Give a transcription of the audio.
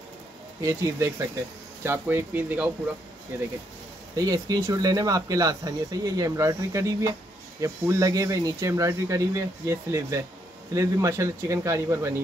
ये चीज़ देख सकते हैं। अच्छा आपको एक पीस दिखाऊँ पूरा, ये देखें, सही है। स्क्रीनशॉट लेने में आपके लिए आसानी है, सही है। ये एम्ब्रॉयडरी करी हुई है, ये फूल लगे हुए, नीचे एम्ब्रॉयडरी करी हुई है, ये स्लीव्स है, स्लीव भी माशाल्लाह चिकनकारी पर बनी।